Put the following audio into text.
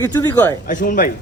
কি চুদি কয়? সুমন ভাই।